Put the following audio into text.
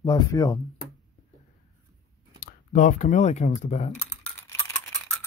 Left field. Dolph Camilli comes to bat.